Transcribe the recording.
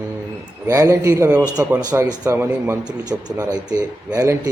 వాలంటీర్ల వ్యవస్థ కొనసాగిస్తామని మంత్రులు చెప్తున్నారు. అయితే.